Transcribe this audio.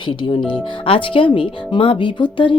Video নিয়ে। আজকে আমি মা বিপত্তারিণী।